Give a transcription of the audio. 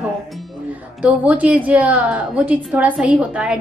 हो, तो वो चीज़ थोड़ा सही होता है।